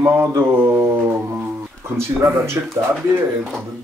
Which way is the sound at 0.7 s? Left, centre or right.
Right.